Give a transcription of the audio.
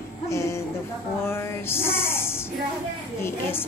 And of course, he is